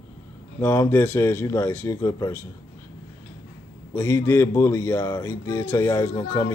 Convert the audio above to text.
No, I'm dead serious. You nice. You're a good person. But he did bully y'all. He did tell y'all he was gonna come.